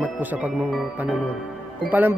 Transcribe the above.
Po sa panonood. Kung palang.